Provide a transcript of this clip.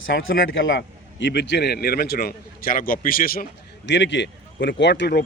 సంవత్సరం నాటికల్లా ఈ బ్రిడ్జిని నిర్మించడం చాలా గొప్ప విశేషం. దీనికి కొన్ని కోట్ల రూపాయలు.